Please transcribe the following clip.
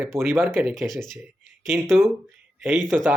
পরিবারকে রেখে এসেছে। কিন্তু এই তো তার।